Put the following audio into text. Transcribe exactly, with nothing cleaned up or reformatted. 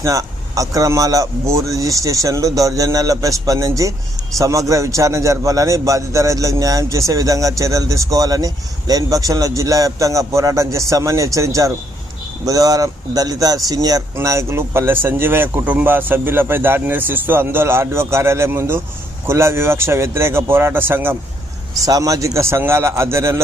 అక్రమాల భూ రిజిస్ట్రేషన్లు, దౌర్జన్యాలపై స్పందించి సమగ్ర విచారణ జరపాలని, బాధిత రైతులకు న్యాయం చేసే విధంగా చర్యలు తీసుకోవాలని, లేని పక్షంలో జిల్లా వ్యాప్తంగా పోరాటం చేస్తామని హెచ్చరించారు. బుధవారం దళిత సీనియర్ నాయకులు పల్లె సంజీవయ్య కుటుంబ సభ్యులపై దాడి నిరసిస్తూ అందోల్ ఆర్డీఓ కార్యాలయం ముందు కుల వివక్ష వ్యతిరేక పోరాట సంఘం, సామాజిక సంఘాల ఆధ్వర్యంలో.